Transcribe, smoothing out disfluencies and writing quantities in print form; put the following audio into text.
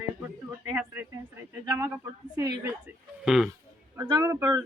পড়তে পড়তে হ্যাঁচড়াইতে হ্যাঁচড়াইতে জামা কাপড় ছিঁড়ে ফেলছে। জামা কাপড়।